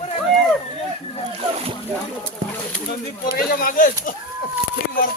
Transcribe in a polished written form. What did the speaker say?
संदीप पोरग्याच्या मागे.